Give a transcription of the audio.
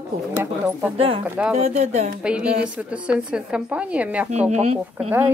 Мягкая упаковка, да? Да. Появились вот Essence компания, мягкая упаковка, да,